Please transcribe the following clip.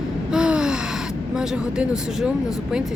Ах, майже годину сижу на зупинці.